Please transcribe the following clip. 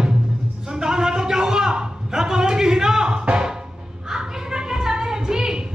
संतान है तो क्या हुआ, है तो लड़की ही ना। आप कहना क्या चाहते हैं जी?